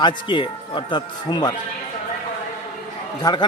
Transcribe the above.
আজকে অর্থাৎ সোমবার ঝাড়খণ্ড।